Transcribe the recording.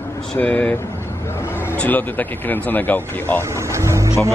Czy lody takie kręcone gałki? O. Bo my